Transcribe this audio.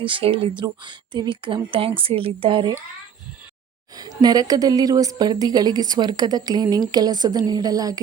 ಹೇಳಿದ್ರು. ತ್ರಿವಿಕ್ರಮ್ thanks ಹೇಳಿದ್ದಾರೆ. ನರಕದಲ್ಲಿರುವ ಸ್ಪರ್ಧಿಗಳಿಗೆ ಸ್ವರ್ಗದ ಕ್ಲೀನಿಂಗ್ ಕೆಲಸ ನೀಡಲಾಗಿದೆ.